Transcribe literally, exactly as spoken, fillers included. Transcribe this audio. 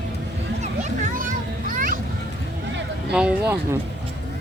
เมาบ่